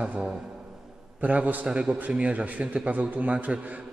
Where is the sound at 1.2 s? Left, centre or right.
Right.